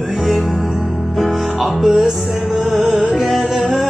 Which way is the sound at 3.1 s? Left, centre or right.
Centre.